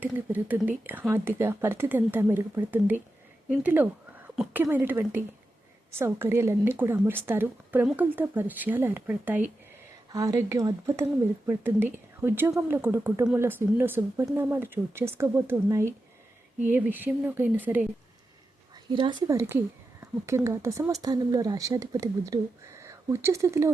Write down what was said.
పెరుగుతుంది. ఆర్థిక పరిస్థితి అంతా మెరుగుపడుతుంది. ఇంటిలో ముఖ్యమైనటువంటి సౌకర్యాలన్నీ కూడా అమరుస్తారు. ప్రముఖులతో పరిచయాలు ఏర్పడతాయి. ఆరోగ్యం అద్భుతంగా మెరుగుపడుతుంది. ఉద్యోగంలో కూడా కుటుంబంలో ఎన్నో శుభపరిణామాలు చోటు చేసుకోబోతూ ఉన్నాయి. ఏ విషయంలోకైనా సరే ఈ రాశి వారికి ముఖ్యంగా దశమ స్థానంలో రాశ్యాధిపతి బుధుడు ఉచ్చస్థితిలో.